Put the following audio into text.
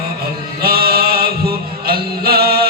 আল্লাহু আল্লাহ।